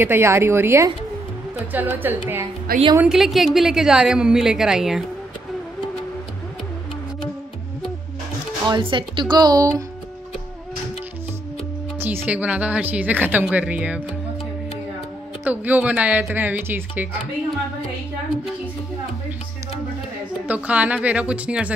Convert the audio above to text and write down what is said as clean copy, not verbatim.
तैयारी हो रही है, तो चलो चलते हैं। और ये हम उनके लिए केक भी लेके जा रहे हैं, मम्मी लेकर आई हैं। All set to go. Cheese cake बनाता हर चीज़ें ख़त्म कर रही है अब। तो क्यों बनाया इतना heavy cheese cake? अभी हमारे पास है ही क्या चीज़ केक के नाम पे बिस्किट और बटर है। तो खाना फेरा कुछ नहीं कर सकते।